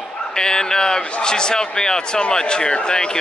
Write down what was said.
And she's helped me out so much here. Thank you.